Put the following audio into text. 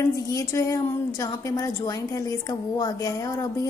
ये जो है हम जहाँ पे हमारा ज्वाइंट है लेस का वो आ गया है और अभी।